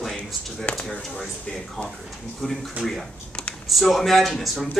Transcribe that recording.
Claims to the territories that they had conquered, including Korea. So imagine this, from